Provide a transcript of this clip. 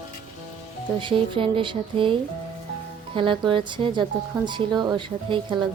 তো সেই ফ্রেন্ডের সাথেই খেলা করেছে, যতক্ষণ ছিল ওর সাথেই খেলা।